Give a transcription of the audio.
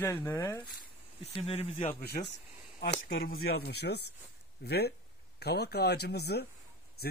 Üzerine isimlerimizi yazmışız, aşklarımızı yazmışız ve kavak ağacımızı.